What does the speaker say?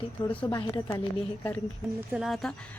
थोडंसं बाहेरच आलेली आहे, कारण की म्हणलं चला आता.